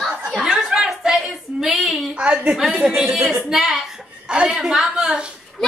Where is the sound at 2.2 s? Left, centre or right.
Centre.